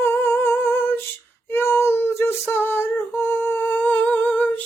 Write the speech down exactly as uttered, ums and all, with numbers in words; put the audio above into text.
yolcu sarhoş.